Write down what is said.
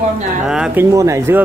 Kinh Môn Hải Dương.